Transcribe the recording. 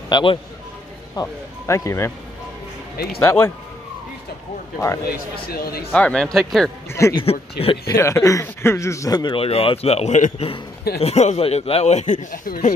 That way? Oh, thank you, man. That way? He used to work at one of these facilities. All right, man. Take care. He worked here. Yeah. He was just sitting there like, oh, it's that way. I was like, it's that way.